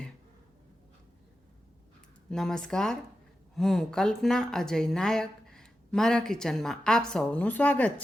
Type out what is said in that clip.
નમસ્કાર, હું કલ્પના અજય નાયક, મારા કિચનમાં આપ સૌનું સ્વાગત.